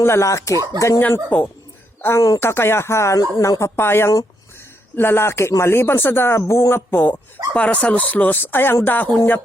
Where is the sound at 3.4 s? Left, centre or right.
Left.